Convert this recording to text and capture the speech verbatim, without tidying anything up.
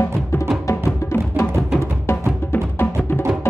(no speech)